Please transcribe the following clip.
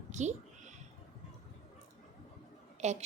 কি? এক।